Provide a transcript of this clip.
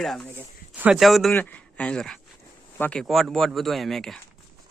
મેં કે બતાવું તમને અહીં જરા. બાકી કોટ બોટ બધું અહીંયા મેં કે.